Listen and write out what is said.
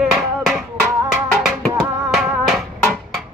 Love is wide enough.